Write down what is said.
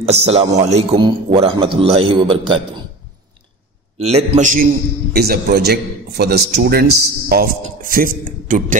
Assalamu alaikum wa rahmatullahi wa barakatuh. Lathe Machine is a project for the students of 5th to 10th.